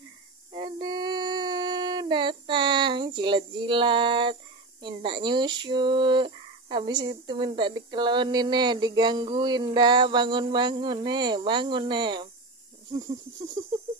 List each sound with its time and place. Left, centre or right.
0.6 s dog: centre
4.8 s speech: centre
13.6 s a sound: centre